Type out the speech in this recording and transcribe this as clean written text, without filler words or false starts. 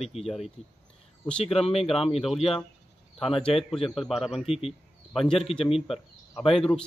की जा रही थी। उसी क्रम में ग्राम इंदौलिया थाना जैतपुर जनपद बाराबंकी की बंजर की जमीन पर अवैध रूप से।